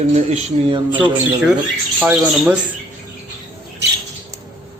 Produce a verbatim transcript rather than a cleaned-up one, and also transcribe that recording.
Eşinin yanına Çok şükür hayvanımız.